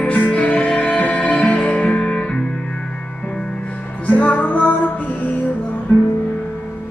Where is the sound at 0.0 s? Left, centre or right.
Left.